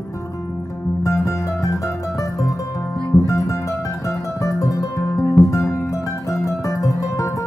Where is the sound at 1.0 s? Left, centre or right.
Left.